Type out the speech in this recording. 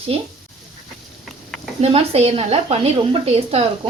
இந்த மாதிரி செய்யறதுனால பன்னீர் ரொம்ப டேஸ்ட்டாக இருக்கும்.